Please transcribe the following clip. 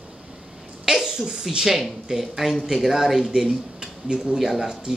È sufficiente a integrare il delitto di cui all'articolo